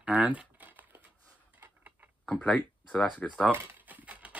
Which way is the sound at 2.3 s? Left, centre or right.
Left.